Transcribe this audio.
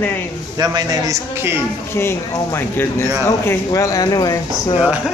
Name? Yeah, my name is King. King. Oh my goodness. Yeah. Okay. Well, anyway, so.